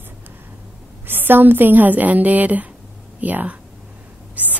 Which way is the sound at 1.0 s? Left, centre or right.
Right.